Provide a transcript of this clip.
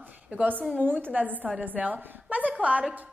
Eu gosto muito das histórias dela, mas é claro que